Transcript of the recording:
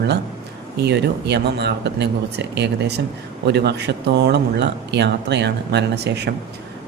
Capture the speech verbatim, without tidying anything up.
ഈ ഒരു യമമാർഗത്തിനെക്കുറിച്ച് ഏകദേശം ഒരു വർഷത്തോളമുള്ള യാത്രയാണ് മരണശേഷം.